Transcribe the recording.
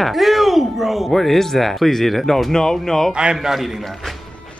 Ew, bro. What is that? Please eat it. No, no, no. I am not eating that.